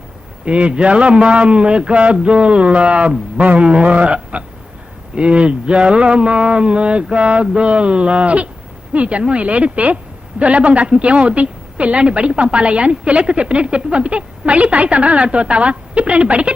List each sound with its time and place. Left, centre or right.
0.4 s a woman's voice: right